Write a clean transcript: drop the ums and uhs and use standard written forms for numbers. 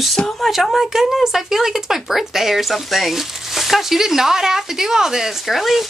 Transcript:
So much. Oh my goodness. I feel like it's my birthday or something. Gosh, you did not have to do all this, girly.